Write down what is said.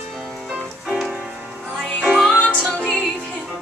I want to leave him.